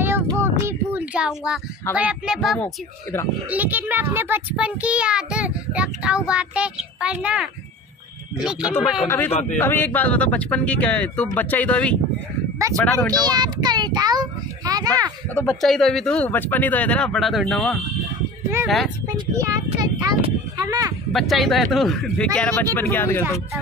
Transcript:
वो भी भूल जाऊंगा। हाँ पर अपने लेकिन मैं अपने बचपन की याद रखता हूँ बातें पर ना। लेकिन तो अभी एक बात बता, बचपन की क्या है? तू बच्चा ही तो अभी, बचपन की याद करता हूँ है ना। तो बच्चा ही तो अभी तू, बचपन ही तो है तेरा, बड़ा थोड़ा हुआ। मैं बचपन की याद करता हूँ है ना। बच्चा ही तो है तू, कह रहा बचपन की याद करता हूँ।